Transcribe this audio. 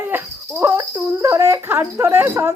ও টুল ধরে খাট ধরে সব।